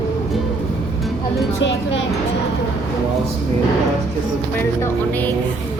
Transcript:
স্মেলটা অনেক।